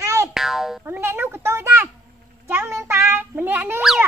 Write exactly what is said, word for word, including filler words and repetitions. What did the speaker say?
អែតម្នាក់នោះក៏តូចដែរ ចឹងមានតែម្នាក់នេះ។